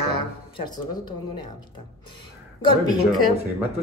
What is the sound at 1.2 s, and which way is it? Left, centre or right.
Speech, left.